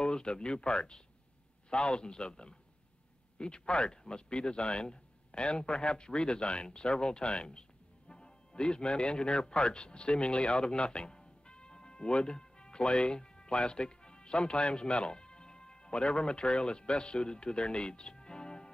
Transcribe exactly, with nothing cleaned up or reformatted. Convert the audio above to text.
Of new parts, thousands of them. Each part must be designed and perhaps redesigned several times. These men engineer parts seemingly out of nothing. Wood, clay, plastic, sometimes metal, whatever material is best suited to their needs.